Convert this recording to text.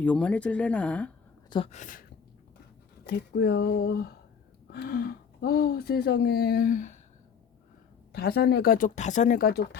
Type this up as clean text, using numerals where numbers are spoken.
요만해질래나. 그래서 됐고요. 세상에. 다산의 가족, 다산의 가족.